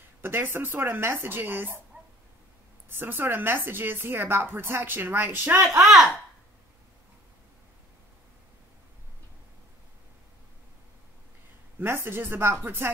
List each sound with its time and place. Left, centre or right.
0.2 s speech: right
2.9 s speech: right
5.8 s speech: centre
11.8 s speech: right